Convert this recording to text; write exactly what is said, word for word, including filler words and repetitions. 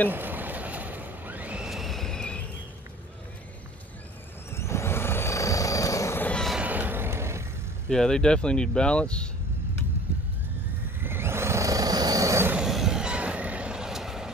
Yeah, they definitely need balance.